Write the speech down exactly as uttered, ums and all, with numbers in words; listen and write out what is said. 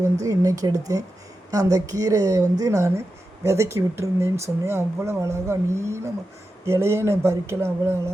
வந்து இன்றைக்கி எடுத்தேன். அந்த கீரையை வந்து நான் விதைக்கி விட்டுருந்தேன்னு சொன்னேன். அவ்வளோ அழகாக நீளமாக இலையே நான் பறிக்கலை, அவ்வளோ அழகாக.